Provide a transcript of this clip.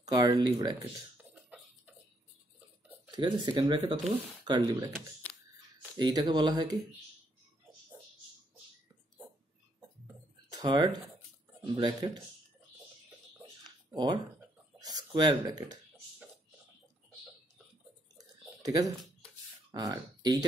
Curly bracket, ঠিক আছে? Second bracket অথবা কার্লি ব্র্যাকেট। এইটাকে বলা হয় কি? Third bracket or square bracket, ঠিক আছে? আর এইটা।